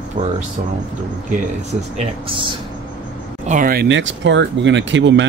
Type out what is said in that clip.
First, so I don't forget, it says X. All right, next part, we're gonna cable manage.